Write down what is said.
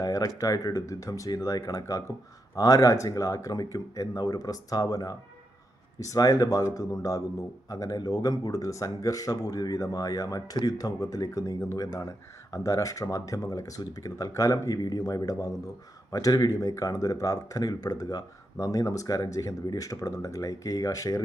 ഡയറക്റ്റായിട്ട് യുദ്ധം ചെയ്യുന്നതായി കണക്കാക്കും, ആ രാജ്യങ്ങളെ ആക്രമിക്കും എന്ന ഒരു പ്രസ്താവന ഇസ്രായേലിന്റെ ഭാഗത്തു നിന്നുണ്ടാകുന്നു. അങ്ങനെ ലോകം കൂടുതൽ സംഘർഷപൂരിതമായ മറ്റൊരു യുദ്ധമുഖത്തിലേക്ക് നീങ്ങുന്നു എന്നാണ് അന്താരാഷ്ട്ര മാധ്യമങ്ങളൊക്കെ സൂചിപ്പിക്കുന്നത്. തൽക്കാലം ഈ വീഡിയോയുമായി വിടവാങ്ങുന്നു. മറ്റൊരു വീഡിയോയുമായി കാണുന്നവരെ പ്രാർത്ഥനയിൽ ഉൾപ്പെടുത്തുക. നന്ദി, നമസ്കാരം, ജയ് ഹിന്ദ്. വീഡിയോ ഇഷ്ടപ്പെടുന്നുണ്ടെങ്കിൽ ലൈക്ക് ചെയ്യുക, ഷെയർ.